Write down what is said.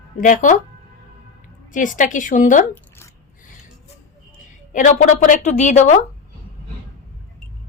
দেখো চিজটা কি সুন্দর। এর ওপর ওপর একটু দিয়ে দেবো।